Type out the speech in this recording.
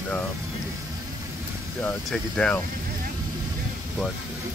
Take it down. But